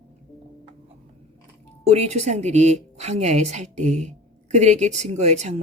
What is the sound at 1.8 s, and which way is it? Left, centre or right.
A woman's voice, right.